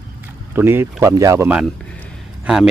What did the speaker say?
ตัวนี้ความยาวประมาณ 5 เมตร